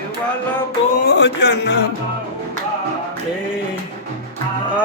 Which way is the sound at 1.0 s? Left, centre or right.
Left.